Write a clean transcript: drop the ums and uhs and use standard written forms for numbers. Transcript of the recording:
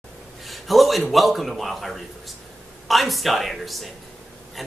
Hello and welcome to Mile High Reefers. I'm Scott Anderson, and